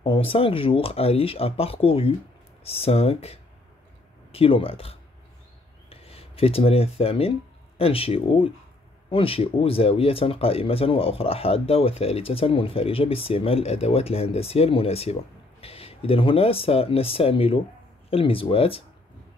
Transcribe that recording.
En 5 jours, Arish a parcouru 5 kilomètres. في التمرين الثامن أنشئ زاوية قائمة وأخرى حادة وثالثة منفرجة باستعمال الأدوات الهندسية المناسبة. إذا هنا سنستعمل المزوات.